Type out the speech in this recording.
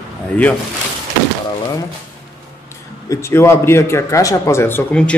Aí, ó, paralama. Eu abri aqui a caixa, rapaziada, só que eu não tinha